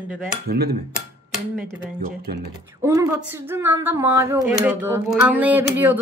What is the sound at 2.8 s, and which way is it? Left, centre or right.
Speech, centre.